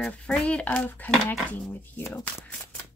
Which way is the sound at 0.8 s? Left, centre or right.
Left.